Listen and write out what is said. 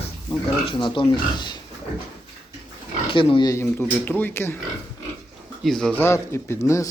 Ну, коротше, натомість кинув я їм туди труйки. І за зад, і під низ.